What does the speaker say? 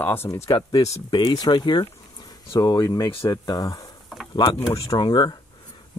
Awesome. It's got this base right here, so it makes it a lot more stronger.